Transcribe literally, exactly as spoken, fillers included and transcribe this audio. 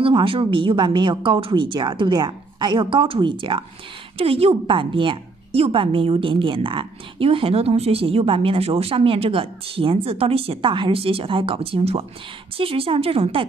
字旁是不是比右半边要高出一截，对不对？哎，要高出一截。这个右半边，右半边有点点难，因为很多同学写右半边的时候，上面这个田字到底写大还是写小，他也搞不清楚。其实像这种带。